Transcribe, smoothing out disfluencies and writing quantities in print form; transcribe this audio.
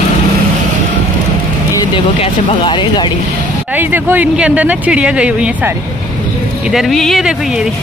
ये देखो कैसे भगा रहे हैं गाड़ी। गाइस देखो इनके अंदर ना चिड़िया गई हुई है सारी, इधर भी ये देखो, ये रही।